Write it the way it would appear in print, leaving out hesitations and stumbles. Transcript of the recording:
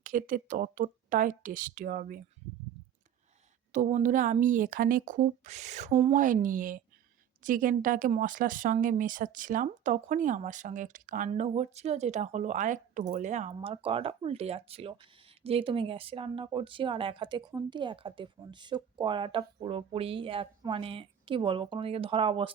খেতে ততটাই টেস্টি হবে। তো বন্ধুরা, আমি এখানে খুব সময় নিয়ে চিকেনটাকে মশলার সঙ্গে মেশাচ্ছিলাম, তখনই আমার সঙ্গে একটি কাণ্ড ঘটছিল, যেটা হলো আরেকটু হলে আমার কড়াটা উল্টে যাচ্ছিলো। যেহেতু আমি গ্যাসে রান্না করছি আর এক হাতে খুন্তি এক হাতে ফোন, সো কড়াটা পুরোপুরি এক মানে কী বলবো, কোনো দিকে ধরা অবস্থা।